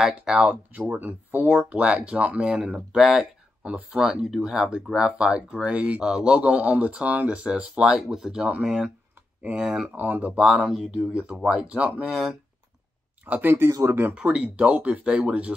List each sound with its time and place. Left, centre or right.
0.0 s speech: centre
0.7 s speech: right
1.7 s a man's voice: right
2.9 s a man's voice: centre
7.9 s speech: centre
9.4 s a man's voice: right
9.9 s speech: right
10.5 s speech: centre
11.4 s a man's voice: right
12.1 s speech: centre
13.4 s speech: right
13.7 s speech: right
14.1 s a man's voice: right